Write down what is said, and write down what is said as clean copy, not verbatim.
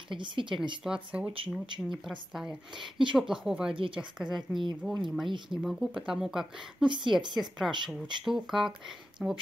Что действительно ситуация очень-очень непростая. Ничего плохого о детях сказать ни его, ни моих не могу, потому как, ну, все спрашивают, что, как. В